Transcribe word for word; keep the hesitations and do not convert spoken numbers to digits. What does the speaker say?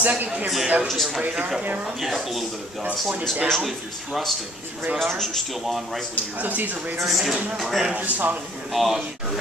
Second camera is actually a Yeah, or just kind of pick up, radar camera. pick up a little bit of dust, and especially Pointed down. if you're thrusting. If your Radar. thrusters are still on right when you're So it sees a radar image. hitting the ground. And I'm just talking to him. Uh,